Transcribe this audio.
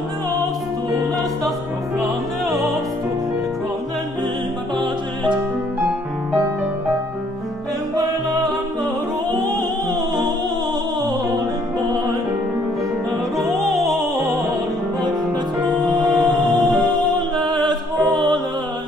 The stars from the to the crown and in my budget. And when I'm a rolling boy, let's all.